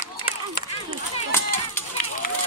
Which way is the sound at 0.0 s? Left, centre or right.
Left.